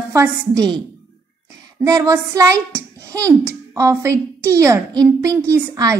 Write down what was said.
First day. There was slight hint of a tear in Pinky's eye.